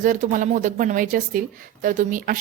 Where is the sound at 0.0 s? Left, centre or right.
Right.